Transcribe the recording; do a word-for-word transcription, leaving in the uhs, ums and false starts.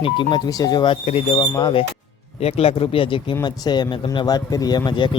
ની કિંમત વિશે જો વાત કરી દેવામાં આવે, એક લાખ રૂપિયા જે કિંમત છે એ મેં તમને વાત કરી એમાં જ એક.